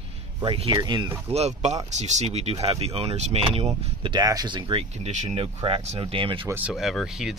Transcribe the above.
Right here in the glove box, you see we do have the owner's manual. The dash is in great condition, no cracks, no damage whatsoever. Heated